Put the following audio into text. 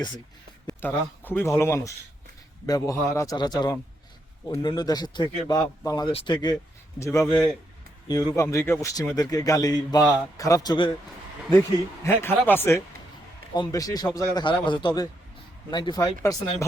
গেছি। তারা খুবই ভালো মানুষ, ব্যবহার, আচার আচরণ অন্যান্য দেশের থেকে বা বাংলাদেশ থেকে যেভাবে ইউরোপ, আমেরিকা, পশ্চিমাদেরকে গালি বা খারাপ চোখে দেখি, হ্যাঁ খারাপ আছে, কম বেশি সব জায়গাতে খারাপ আছে, তবে 95% আমি।